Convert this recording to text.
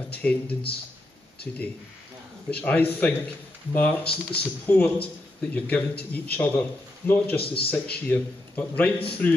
Attendance today, which I think marks the support that you've given to each other, not just the 6 year, but right through.